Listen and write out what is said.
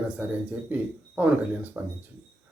సరే అని చెప్పి పవన్ కళ్యాణ్ స్పందించింది.